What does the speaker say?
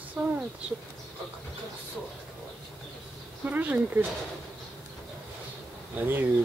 Красавчик. Рыженький. Они.